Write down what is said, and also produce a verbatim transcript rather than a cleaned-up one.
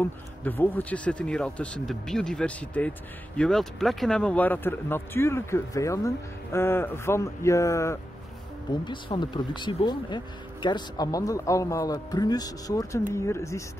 De vogeltjes zitten hier al tussen, de biodiversiteit. Je wilt plekken hebben waar dat er natuurlijke vijanden uh, van je boompjes, van de productieboom, hè, kers, amandel, allemaal prunussoorten die hier ziet.